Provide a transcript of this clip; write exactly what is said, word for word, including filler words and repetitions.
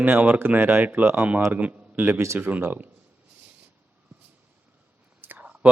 അവർക്ക് നേരായിട്ടുള്ള ആ മാർഗം ലഭിച്ചിട്ടുണ്ടാകും.